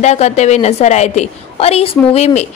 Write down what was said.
करते हुए नजर आए थे। और इस मूवी में।